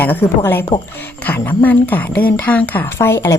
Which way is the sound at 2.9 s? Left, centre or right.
Left.